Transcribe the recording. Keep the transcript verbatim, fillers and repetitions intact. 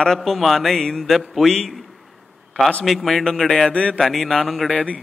மறப்புமான இந்த பொய் காஸ்மிக் மைண்டும் கிடையாது, தனி நானும் கிடையாது.